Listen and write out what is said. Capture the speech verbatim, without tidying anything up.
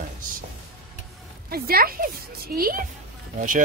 Is that his teeth? Watch out.